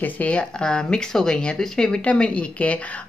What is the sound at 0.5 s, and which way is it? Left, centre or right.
Speech, centre.